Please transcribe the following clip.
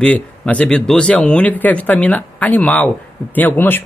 B, mas a B12 é a única que é vitamina animal. E tem algumas